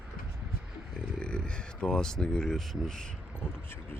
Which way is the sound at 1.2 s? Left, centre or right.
Centre.